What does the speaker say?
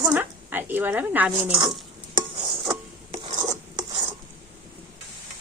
না। আর এবার আমি নামিয়ে নেব।